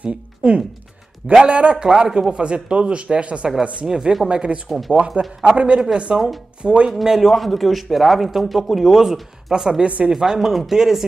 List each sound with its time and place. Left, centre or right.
0.0 s speech: right
3.9 s speech: centre
4.3 s speech: right
4.6 s a man's voice: centre
4.9 s speech: right
6.9 s a man's voice: centre
9.8 s speech: right
10.1 s speech: centre